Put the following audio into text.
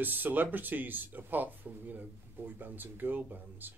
Celebrities, apart from, you know, boy bands and girl bands,